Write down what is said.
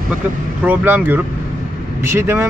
Bakın problem görüp bir şey demem.